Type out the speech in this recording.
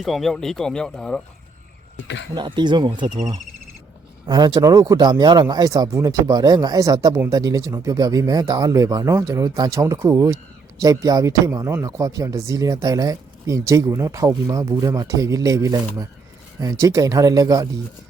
ကောင်မြောက်လေးကောင်မြောက်ဒါတော့ခဏအသေးဆုံးကောင်ဆက်သွားအဲကျွန်တော်တို့အခုဒါများတော့ငါအိုက်စာဘူးနဲ့ဖြစ်ပါတယ်ငါအိုက်စာတပ်ပုံတက်တီလေးကျွန်တော်ပြောပြပေးမယ်တအားလွယ်ပါနော်ကျွန်တော်တို့တန်ချောင်းတစ်ခုကိုရိုက်ပြပြီးထိတ်မှာနော်နှစ်ခွဖြစ်အောင်တစ်စည်းလေးနဲ့တိုက်လိုက်ပြီးရင်ဂျိတ်ကိုနော်ထောက်ပြီးမှဘူးထဲမှာထည့်ပြီးလှည့်ပေးလိုက်အောင်မယ်။အဲဂျိတ်ကင်ထားတဲ့လက်ကဒီ